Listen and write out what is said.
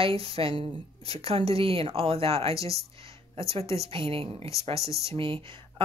Life and fecundity and all of that. That's what this painting expresses to me.